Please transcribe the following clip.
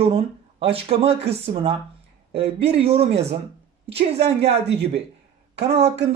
Videonun açıklama kısmına bir yorum yazın. İçinizden geldiği gibi. Kanal hakkında.